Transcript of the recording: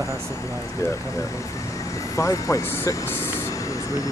Hasselblad. Yeah. 5.6. It was really.